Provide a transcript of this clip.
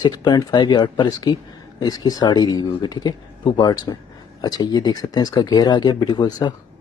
6.5 yard पर इसकी साड़ी दी हुई होगी, ठीक है, 2 पार्ट्स में। अच्छा, ये देख सकते हैं इसका घेर आ गया ब्यूटीफुल सा।